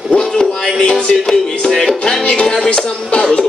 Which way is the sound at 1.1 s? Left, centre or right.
Centre.